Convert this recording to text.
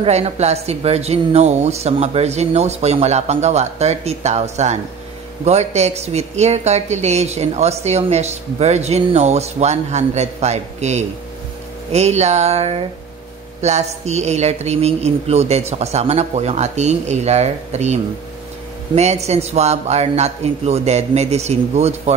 Rhinoplasty virgin nose, sa mga virgin nose po yung wala pang gawa, 30,000. Gore-Tex with ear cartilage and osteomesh virgin nose, 105K. Alar plasty, alar trimming included. So kasama na po yung ating alar trim. Meds and swab are not included. Medicine good for